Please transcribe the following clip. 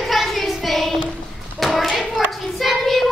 Country of Spain, born in 1471.